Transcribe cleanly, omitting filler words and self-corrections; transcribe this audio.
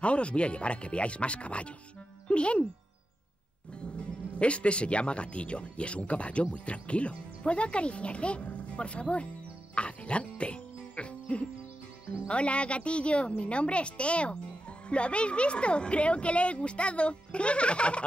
Ahora os voy a llevar a que veáis más caballos. Bien. Este se llama Gatillo y es un caballo muy tranquilo. ¿Puedo acariciarle? Por favor. Adelante. Hola, Gatillo. Mi nombre es Teo. ¿Lo habéis visto? Creo que le he gustado.